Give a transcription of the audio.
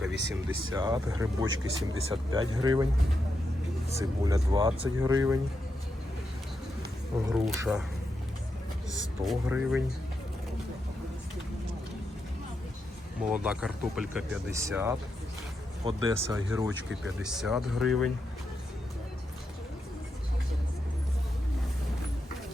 80, грибочки 75 гривень, цибуля 20 гривень, груша 100 гривень, молода картопелька 50, Одеса огірочки 50 гривень.